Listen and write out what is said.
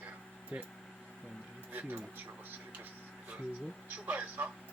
네. 그럼 위에 치우고. 지우고 3 치우고. 추가해서.